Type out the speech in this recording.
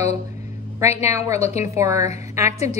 Right now we're looking for active